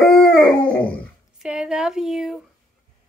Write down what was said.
Say I love you.